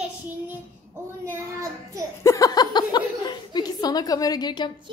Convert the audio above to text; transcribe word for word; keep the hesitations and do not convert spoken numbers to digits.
Şimdi o ne yaptı? Peki sana kamera gelirken.